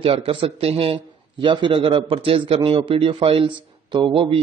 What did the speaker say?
तैयार कर सकते हैं, या फिर अगर आप परचेज करनी हो PDF files तो वो भी।